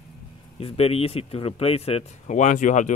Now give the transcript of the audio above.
It's very easy to replace it once you have the